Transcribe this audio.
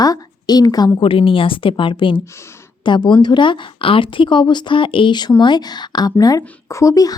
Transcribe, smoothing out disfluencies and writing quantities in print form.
Income করে নিয়ে আসতে পারবেন। তা বন্ধুরা, আর্থিক অবস্থা এই সময় আপনার খুবই।